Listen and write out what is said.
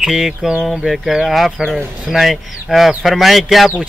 ठीक हूँ बिल्कुल। आप सुनाएं, फरमाएं, क्या पूछ।